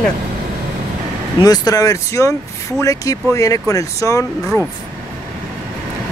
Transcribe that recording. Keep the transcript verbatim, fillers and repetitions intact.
Nuestra versión full equipo viene con el sunroof.